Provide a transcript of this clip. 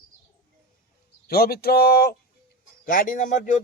જો મિત્રો, ગાડી નંબર જો.